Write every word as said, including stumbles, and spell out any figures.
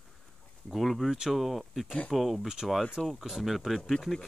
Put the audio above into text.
Golobičevo ekipo obiščevalcev, ko so imeli prej piknik.